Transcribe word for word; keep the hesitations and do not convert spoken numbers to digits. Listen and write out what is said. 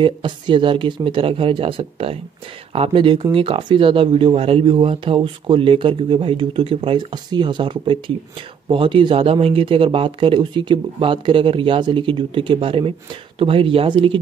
अस्सी हज़ार के इसमें तेरा घर जा सकता है। आपने देखेंगे काफ़ी ज़्यादा वीडियो वायरल भी हुआ था उसको लेकर, क्योंकि भाई जूतों की प्राइस अस्सी हज़ार रुपये थी, बहुत ही ज़्यादा महंगे थे। अगर बात करें उसी की बात करें अगर रियाज़ अली के जूते के बारे में, तो भाई रियाज़ अली के।